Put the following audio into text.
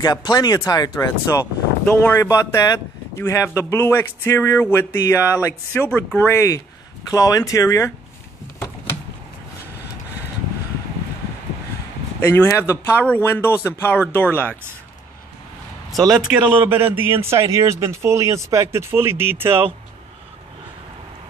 Got plenty of tire threads, so don't worry about that. You have the blue exterior with the like silver gray claw interior. And you have the power windows and power door locks. So let's get a little bit of the inside here. It's been fully inspected, fully detailed.